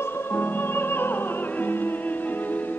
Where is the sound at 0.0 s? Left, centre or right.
Left.